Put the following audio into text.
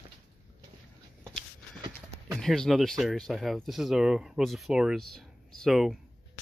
And here's another cereus I have. This is a Rosiflores. So